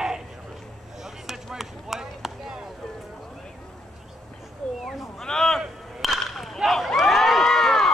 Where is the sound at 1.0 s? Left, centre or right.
Centre.